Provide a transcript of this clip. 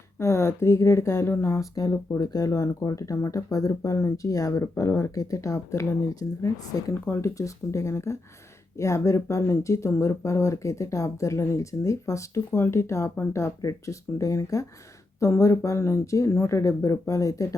Three grade కాయలు, నాసుకాయలు, పొడికాయలు, అన్ quality టమాటా 10 రూపాయల నుంచి 50 రూపాయల వరకు అయితే టాప్ ధరలో నిలిచింది friends. Second quality చూసుకుంటే కనుక 50 రూపాయల నుంచి 90 రూపాయల వరకు అయితే టాప్ ధరలో నిలిచింది. First quality top and top rate చూసుకుంటే కనుక 90 రూపాయల నుంచి 170 రూపాయలు అయితే.